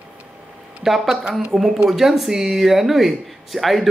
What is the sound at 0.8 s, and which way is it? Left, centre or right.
Speech, centre.